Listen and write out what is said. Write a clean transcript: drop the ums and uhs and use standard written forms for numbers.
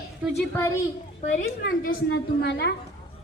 तुझी परी परीच म्हणतेस ना तुम्हाला?